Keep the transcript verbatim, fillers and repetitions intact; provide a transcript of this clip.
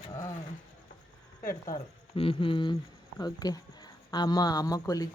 పెడతారు. ఓకే. అమ్మ అమ్మ కొలిగ్.